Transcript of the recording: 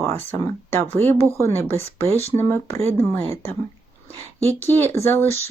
Та вибухонебезпечними предметами, які залишаються.